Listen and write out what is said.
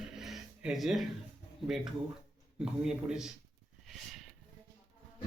এই যে বেটু ঘুমিয়ে পড়েছে।